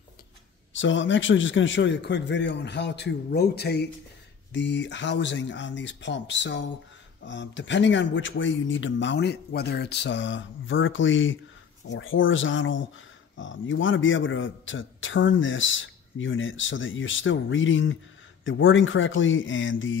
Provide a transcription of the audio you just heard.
So I'm actually just going to show you a quick video on how to rotate the housing on these pumps. So depending on which way you need to mount it, whether it's vertically or horizontal, you want to be able to turn this unit so that you're still reading the wording correctly and the